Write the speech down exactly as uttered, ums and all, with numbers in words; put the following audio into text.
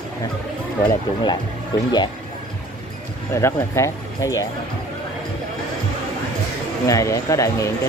Gọi là trưởng lạc, trưởng giả, là rất là khá khá giả. Ngài đã có đại nguyện cho.